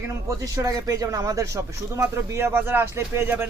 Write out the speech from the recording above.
2500 টাকা পেয়ে যাবেন আমাদের শপে। শুধুমাত্র বিয়া বাজারে আসলে পেয়ে যাবেন।